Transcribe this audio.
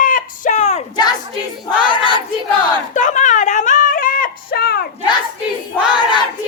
Action. Justice for RG Kar. তোমার আমার action. Justice for RG.